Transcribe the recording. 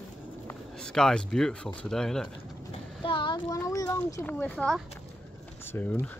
Sky's beautiful today, isn't it? Dad, when are we going to the river? Soon.